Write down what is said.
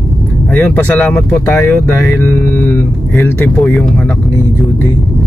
Ayun, pasalamat po tayo dahil healthy po yung anak ni Judy.